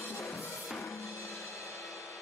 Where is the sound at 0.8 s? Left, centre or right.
Left.